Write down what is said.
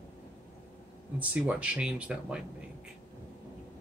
And see what change that might make.